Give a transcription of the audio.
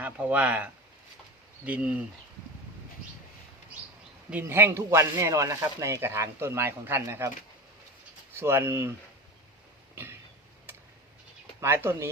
เพราะว่า ดินแห้งทุกวันแน่นอนนะครับ ในกระถางต้นไม้ของท่านนะครับ ส่วน ไม้ต้นนี้